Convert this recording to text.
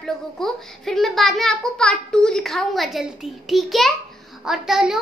लोगों को, फिर मैं बाद में आपको पार्ट 2 दिखाऊंगा जल्दी, ठीक है। और चलो।